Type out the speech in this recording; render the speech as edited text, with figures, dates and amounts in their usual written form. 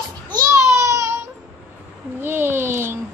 Yeng. Yeng.